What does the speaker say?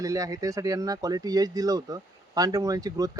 आलेले आहे. त्यासाठी यांना क्वालिटी एज दिलं होतं. पांढऱ्या मुळांची ग्रोथ.